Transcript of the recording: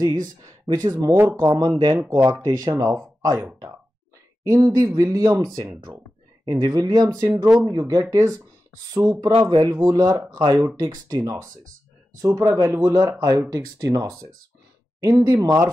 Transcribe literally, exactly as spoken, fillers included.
Disease, which is more common than coarctation of aorta. In the Williams syndrome, in the Williams syndrome, you get is supravalvular aortic stenosis. Supravalvular aortic stenosis. In the Marfan